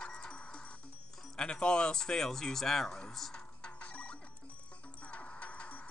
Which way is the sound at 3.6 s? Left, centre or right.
Left.